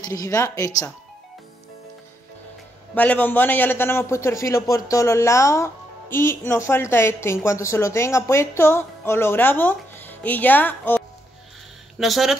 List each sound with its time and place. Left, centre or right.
0.0 s a man's voice: centre
2.9 s a man's voice: centre